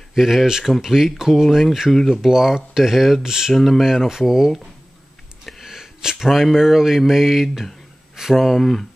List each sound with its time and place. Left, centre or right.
0.1 s speech: centre
1.9 s speech: centre
2.2 s speech: centre
3.5 s speech: centre
4.1 s speech: centre
5.6 s a sound: centre
6.2 s speech: centre
8.5 s a sound: centre